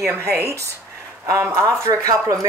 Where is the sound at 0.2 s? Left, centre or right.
Right.